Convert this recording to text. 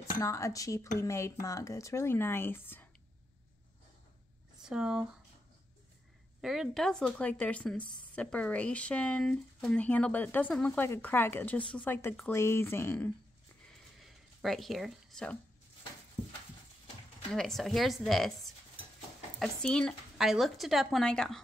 It's not a cheaply made mug. It's really nice. So there it does look like there's some separation from the handle, but it doesn't look like a crack. It just looks like the glazing right here. So, okay, so here's this. I looked it up when I got